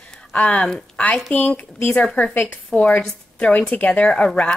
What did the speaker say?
I think these are perfect for just throwing together a wrap.